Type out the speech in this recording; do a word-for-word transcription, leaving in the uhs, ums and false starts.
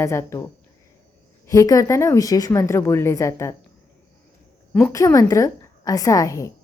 जातो. हे करताना विशेष मंत्र बोलले जातात. मुख्य मंत्र असा आहे.